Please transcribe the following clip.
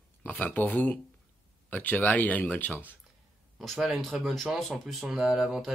Enfin, pour vous, votre cheval, il a une bonne chance. Mon cheval a une très bonne chance. En plus, on a l'avantage.